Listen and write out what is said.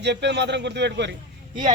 చెప్పేది మాత్రం గుర్తుపెట్టుకోరు. ఈ.